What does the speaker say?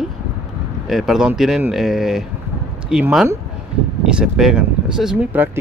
Perdón, tienen imán y se pegan. Eso es muy práctico.